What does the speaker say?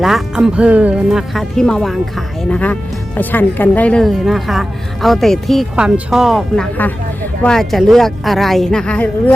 ละอำเภอนะคะที่มาวางขายนะคะ ประชันกันได้เลยนะคะ เอาแต่ที่ความชอบนะคะ ว่าจะเลือกอะไรนะคะเลือก